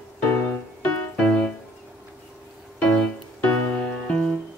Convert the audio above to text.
(no speech)